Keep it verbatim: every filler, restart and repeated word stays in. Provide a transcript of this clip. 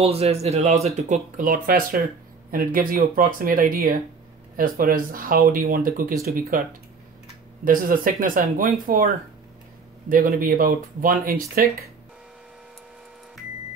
Is it allows it to cook a lot faster, and it gives you an approximate idea as far as how do you want the cookies to be cut. This is the thickness I'm going for. They're gonna be about one inch thick.